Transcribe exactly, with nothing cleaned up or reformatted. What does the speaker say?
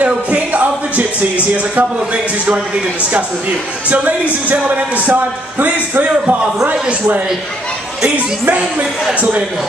King of the Gypsies. He has a couple of things he's going to need to discuss with you. So, ladies and gentlemen, at this time, please clear a path right this way. These manly gentlemen.